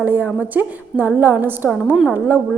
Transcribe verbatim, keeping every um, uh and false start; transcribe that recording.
அமைச்சு நல்ல அனுஷ்டானமும் நல்ல.